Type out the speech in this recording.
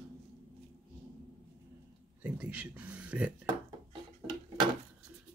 I think these should fit.